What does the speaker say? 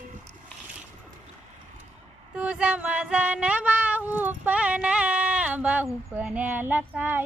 तुझा माझा न बाहुपणा, बाहुपण्याला काय.